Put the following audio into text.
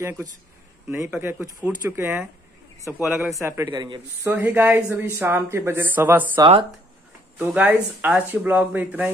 हैं, कुछ नहीं पके, कुछ फूट चुके हैं, सबको अलग अलग सेपरेट करेंगे। सो हे गाइस, अभी शाम के बजे 7:15। तो गाइस आज के ब्लॉग में इतना ही।